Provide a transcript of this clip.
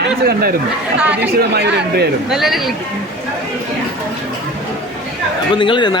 Dance കണ്ടായിരുന്നു, അപ്രതീക്ഷിതമായ ഒരു എൻട്രി ആയിരുന്നു. അപ്പൊ നിങ്ങൾ.